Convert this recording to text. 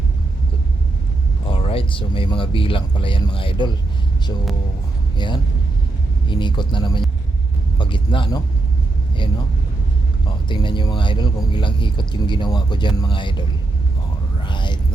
Alright, so may mga bilang pala yan, mga idol. So, yan. Inikot na naman pagitna, no? Ayan, no? O, tingnan nyo, mga idol, kung ilang ikot yung ginawa ko dyan, mga idol. Alright.